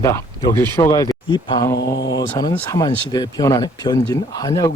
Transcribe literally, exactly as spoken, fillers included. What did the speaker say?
여기서 쉬어가야 돼. 이 방어사는 삼한시대 변한의 변진 안약.